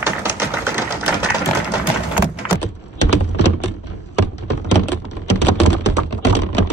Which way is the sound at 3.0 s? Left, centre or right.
Left.